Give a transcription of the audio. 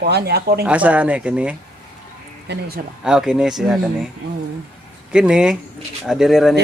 Kuan niya ako ring Asa ani kini? Kani siya ba? Ah, kini siya kani. Kini, diri ra ni.